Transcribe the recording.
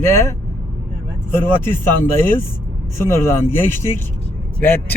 Ve Hırvatistan'dayız. Sınırdan geçtik ve